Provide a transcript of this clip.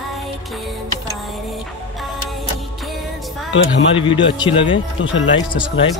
अगर हमारी वीडियो अच्छी लगे तो उसे लाइक, सब्सक्राइब।